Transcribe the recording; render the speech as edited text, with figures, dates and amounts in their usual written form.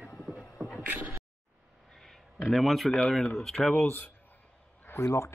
And then once we're at the other end of the travels, we lock